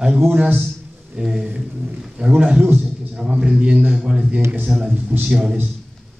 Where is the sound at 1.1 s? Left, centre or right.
Centre.